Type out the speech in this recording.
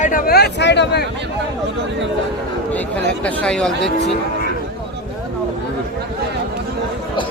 এখানে একটা শাহিওয়াল দেখছি।